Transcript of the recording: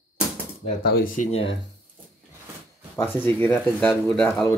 Nggak tahu isinya. Pasti si Kira keganggu dah kalau.